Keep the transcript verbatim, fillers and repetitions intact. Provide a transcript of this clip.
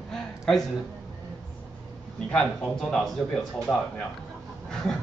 开始。你看黄忠老师就被我抽到，有没有？